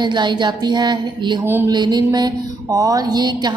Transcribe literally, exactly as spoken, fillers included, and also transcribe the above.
लाई जाती है home linen में। और ये क्या।